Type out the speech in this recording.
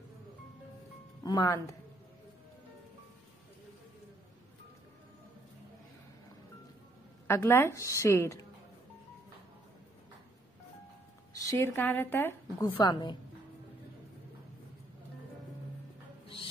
मांद। अगला है शेर। शेर कहाँ रहता है? गुफा में।